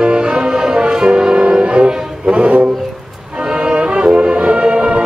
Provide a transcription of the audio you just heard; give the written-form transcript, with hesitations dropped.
(no speech)